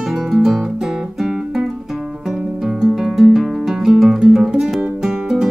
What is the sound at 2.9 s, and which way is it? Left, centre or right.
Music, centre.